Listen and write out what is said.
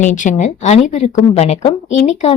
நெஞ்சங்கள் அனைவருக்கும் வணக்கம். இன்னைக்கான